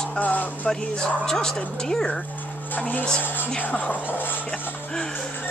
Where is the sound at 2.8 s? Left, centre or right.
Left.